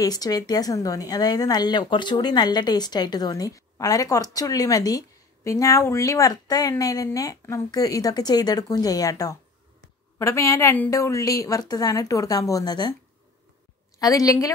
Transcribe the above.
Taste വ്യത്യാസം തോന്നി. അതായത് കുറച്ചുകൂടി നല്ല ടേസ്റ്റായിട്ട് തോന്നി. വളരെ കുറച്ചുള്ളി മതി. പിന്നെ ആ ഉള്ളി വറുത്ത എണ്ണയിൽ തന്നെ നമുക്ക് ഇതൊക്കെ ചെയ്തെടുക്കുകയും ചെയ്യാം കേട്ടോ. ഇവിടെ ഇപ്പോൾ ഞാൻ 2 ഉള്ളി വറുത്തതാണ് ഇട്ട് കൊടുക്കാൻ പോകുന്നത്. അതില്ലെങ്കിലും.